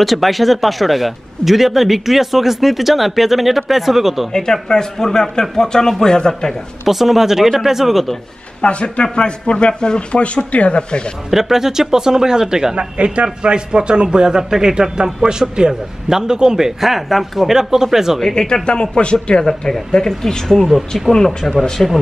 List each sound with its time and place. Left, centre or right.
0.0 s a man's voice: centre
4.3 s a man's voice: centre
6.8 s a man's voice: centre
8.5 s speech: left
11.2 s a man's voice: centre
12.7 s a man's voice: right; by 18.2 s centre
18.5 s speech: left
19.9 s a man's voice: centre